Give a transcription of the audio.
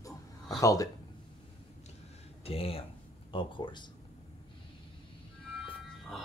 I called it. Damn. Of course.